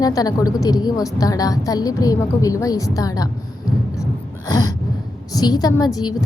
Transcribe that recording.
తన కొడుకు తిరిగి వస్తాడా? తల్లి ప్రేమకు విలువ ఇస్తాడా? సీతమ్మ జీవితం.